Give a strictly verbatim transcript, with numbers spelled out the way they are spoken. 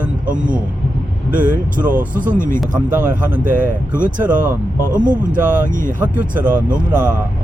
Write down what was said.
업무를 주로 스승님이 감당을 하는데, 그것처럼 어, 업무 분장이 학교처럼 너무나.